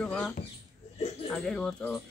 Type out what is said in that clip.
মা আগের মতো।